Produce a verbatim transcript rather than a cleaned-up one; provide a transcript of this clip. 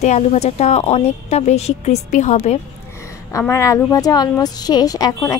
আলু ভাজাটা অনেকটা বেশি ক্রিস্পি হবে। আমার আলু ভাজা অলমোস্ট শেষ। এখন।